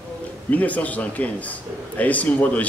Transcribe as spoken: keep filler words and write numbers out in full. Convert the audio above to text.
mille neuf cent soixante-quinze a ye si mvodo.